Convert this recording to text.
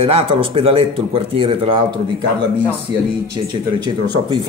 È nata all'Ospedaletto, il quartiere tra l'altro di Carla Bissi, Alice, eccetera, eccetera. Non so, qui